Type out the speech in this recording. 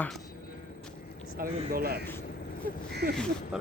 Dollar.